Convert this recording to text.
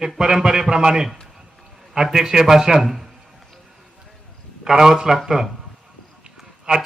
एक परंपरेप्रमाणे अध्यक्षीय भाषण करावंच लागतं.